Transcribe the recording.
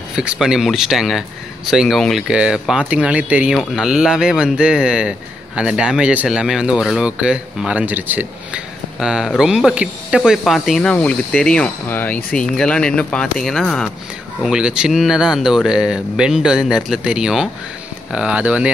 Fix பண்ணி முடிச்சிட்டேங்க. So இங்கே உங்களுக்கு பார்த்தீங்கனாலே தெரியும், நல்லாவே வந்து அந்த டேமேஜஸ் எல்லாமே வந்து ஓரளவுக்கு மறைஞ்சிருச்சு. ரொம்ப கிட்ட போய் பார்த்தீங்கன்னா உங்களுக்கு தெரியும். இங்கெல்லாம் நின்று பார்த்தீங்கன்னா உங்களுக்கு சின்னதாக அந்த ஒரு பெண்ட் வந்து இந்த இடத்துல தெரியும். அது வந்து.